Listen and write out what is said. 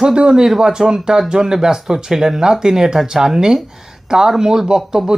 সংসদীয় নির্বাচনটার জন্য ব্যস্ত ছিলেন না, তিনি এটা চাননি। তার মূল বক্তব্য।